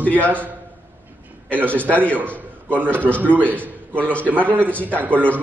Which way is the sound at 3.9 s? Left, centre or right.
Left.